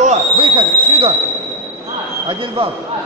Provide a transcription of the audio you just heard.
Выход, Шидо. 1 балл.